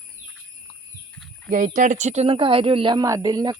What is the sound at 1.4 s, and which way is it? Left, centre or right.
Speech, right.